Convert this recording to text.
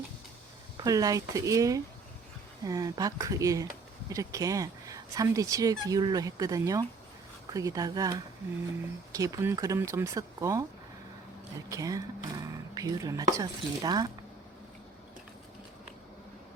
펄라이트 1, bark 1 이렇게 3대 7의 비율로 했거든요. 거기다가 계분 거름 좀 섞고 이렇게 비율을 맞추었습니다.